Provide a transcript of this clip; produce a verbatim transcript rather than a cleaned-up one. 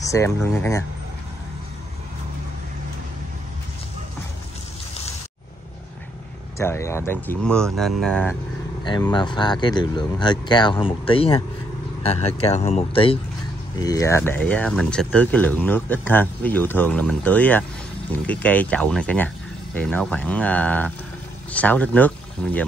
Xem luôn nha cả nhà. Trời đang chuyển mưa nên em pha cái liều lượng hơi cao hơn một tí ha, à, hơi cao hơn một tí thì để mình sẽ tưới cái lượng nước ít hơn. Ví dụ thường là mình tưới những cái cây chậu này cả nhà thì nó khoảng sáu lít nước, bây giờ.